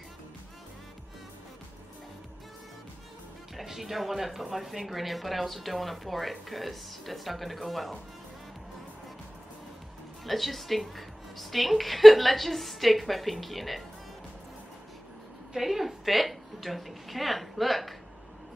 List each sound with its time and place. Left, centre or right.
3.5 s speech: centre
10.2 s speech: centre
15.5 s a woman's voice: centre